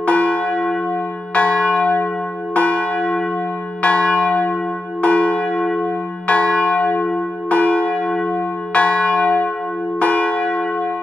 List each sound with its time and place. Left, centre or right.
0.0 s church bell: left